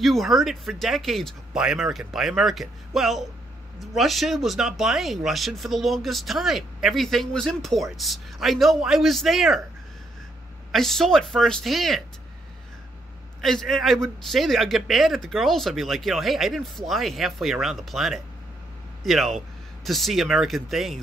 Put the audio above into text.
You heard it for decades, buy American, buy American. Well, Russia was not buying Russian for the longest time. Everything was imports. I know, I was there. I saw it firsthand. As I would say that I'd get mad at the girls. I'd be like, you know, hey, I didn't fly halfway around the planet, you know, to see American things.